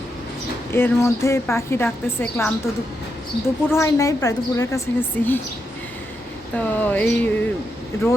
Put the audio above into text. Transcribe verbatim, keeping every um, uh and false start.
এর মধ্যে পাখি ডাকতেছে, ক্লান্ত। দুপুর হয় নাই, প্রায় দুপুরের কাছাকাছি। তো এই রোদ।